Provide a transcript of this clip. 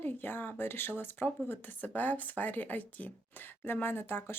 Я вирішила спробувати себе в сфері IT. Для мене також.